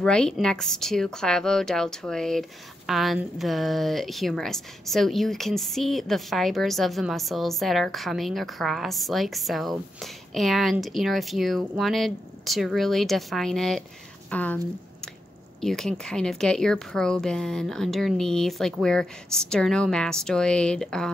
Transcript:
Right next to clavodeltoid on the humerus. So you can see the fibers of the muscles that are coming across like so. And, you know, if you wanted to really define it, you can kind of get your probe in underneath, like where sternomastoid